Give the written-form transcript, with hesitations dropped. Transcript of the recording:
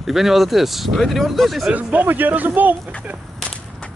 Ik weet niet wat het is. We weten niet wat het is. Dat is een bommetje, dat is een bom.